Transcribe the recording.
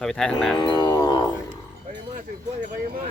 ค่อยไปถ่ายทางหน้า ไปมาซื้อกล้วยไปมา